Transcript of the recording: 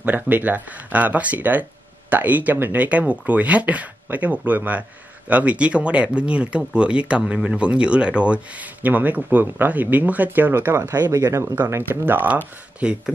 Và đặc biệt là bác sĩ đã tẩy cho mình mấy cái mụt ruồi hết rồi. Mấy cái mụt ruồi mà ở vị trí không có đẹp, đương nhiên là cái mụt ruồi ở dưới cằm mình vẫn giữ lại rồi, nhưng mà mấy cục ruồi đó thì biến mất hết trơn rồi. Các bạn thấy bây giờ nó vẫn còn đang chấm đỏ thì cái.